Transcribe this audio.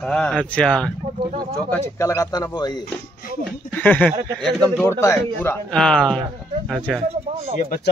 अच्छा। चौका छिक्का लगाता ना वो है ये, एकदम दौड़ता है पूरा। हाँ अच्छा। ये बच्चा।